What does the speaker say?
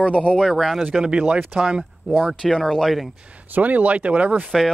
The whole way around is going to be lifetime warranty on our lighting. So any light that would ever fail